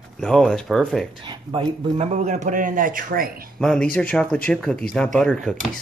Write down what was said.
No, that's perfect. But remember, we're going to put it in that tray. Mom, these are chocolate chip cookies, not butter cookies.